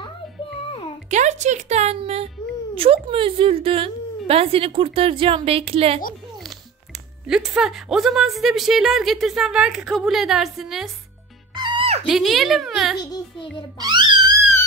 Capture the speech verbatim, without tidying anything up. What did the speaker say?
Gerçekten mi? Çok mu üzüldün? Ben seni kurtaracağım, bekle. Lütfen. O zaman size bir şeyler getirsem belki kabul edersiniz. Deneyelim mi?